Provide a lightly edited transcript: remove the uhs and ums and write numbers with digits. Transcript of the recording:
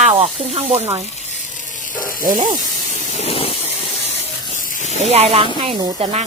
ออกขึ้นข้างบนหน่อย เร็วๆเดี๋ยวยายล้างให้หนูจะนั่ง